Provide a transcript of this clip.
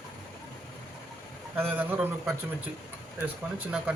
అదేవిధంగా 2 పచ్చిమిర్చి వేసుకొని చిన్న కట్.